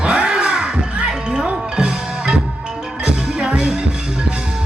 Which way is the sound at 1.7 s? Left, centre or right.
Centre.